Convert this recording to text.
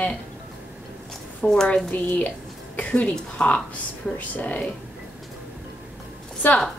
For the Cootie Pops per se. So,